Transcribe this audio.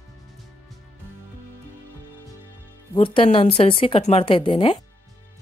ಗುರ್ತನ್ನು ಅನುಸರಿಸಿ ಕಟ್ ಮಾಡ್ತಾ ಇದ್ದೇನೆ.